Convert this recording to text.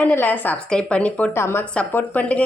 சேனலை சப்ஸ்கிரைப் பண்ணி போட்டு அம்மாவுக்கு சப்போர்ட் பண்ணுங்க.